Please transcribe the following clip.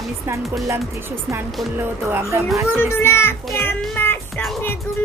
আমি স্নান করলাম, ত্রিশু স্নান করলো, তো আমরা মা ছেলে স্নান করে।